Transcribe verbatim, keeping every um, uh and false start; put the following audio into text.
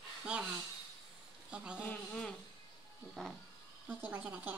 এ ভাই, এ ভাই, হুম হুম বল। কি বলছে দেখে।